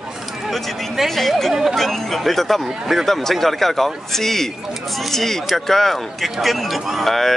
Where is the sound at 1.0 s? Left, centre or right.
Centre.